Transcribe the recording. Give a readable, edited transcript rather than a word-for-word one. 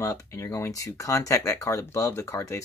Up, and you're going to contact that card above the card they've